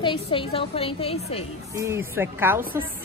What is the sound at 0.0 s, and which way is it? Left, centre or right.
A woman's voice, centre.